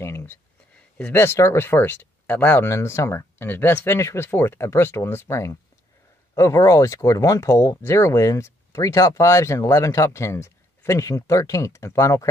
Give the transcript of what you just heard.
Standings. His best start was first at Loudon in the summer, and his best finish was fourth at Bristol in the spring. Overall, he scored 1 pole, 0 wins, 3 top 5s, and 11 top 10s, finishing 13th in final.